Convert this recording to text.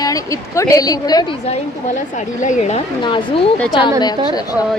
आणि इतकं हे पूर्ण डेलिकेट डिझाईन तुम्हाला साडीला येणार. नाजूक काम आहे त्याच्यानंतर अक्षरशः.